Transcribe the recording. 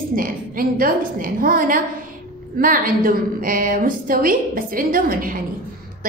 الاثنين، عنده الاثنين. هون ما عنده مستوي بس عنده منحني.